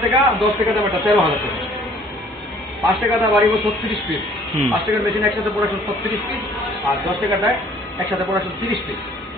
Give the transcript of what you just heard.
টাকা, 10 টাকা দাম এটা 13,000 টাকা। 5 টাকা দাম বাড়িব 36 পিস। 5 টাকার মেশিন একসাথে প্রোডাকশন 36 পিস, আর 10 টাকাটায় একসাথে প্রোডাকশন 30 পিস।